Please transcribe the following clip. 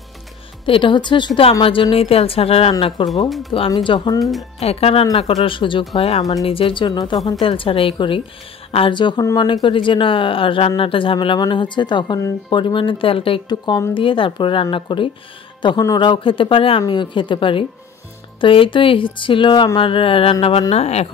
তো এটা হচ্ছে শুধু আমার জন্যই তেল ছাড়া রান্না করব। তো আমি যখন একা রান্না করার সুযোগ হয় আমার নিজের জন্য, তখন তেল ছাড়াই করি। আর যখন মনে করি যে না রান্নাটা ঝামেলা মনে হচ্ছে, তখন পরিমাণে তেলটা একটু কম দিয়ে তারপরে রান্না করি। তখন ওরাও খেতে পারে, আমিও খেতে পারি। তো এই তো ছিল আমার রান্নাবান্না। এখন।